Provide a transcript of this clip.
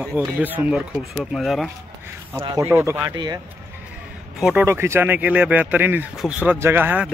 और भी सुंदर खूबसूरत नज़ारा। आप फोटो वोटो पार्टी है, फोटो वोटो खिंचाने के लिए बेहतरीन खूबसूरत जगह है।